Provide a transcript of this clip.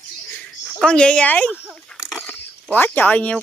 Con gì vậy? Quá trời nhiều.